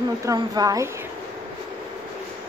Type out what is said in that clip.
No tramwaj.